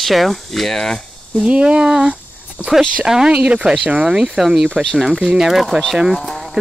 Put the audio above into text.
True. Yeah. Yeah. Push. I want you to push him. Let me film you pushing him because you never push him.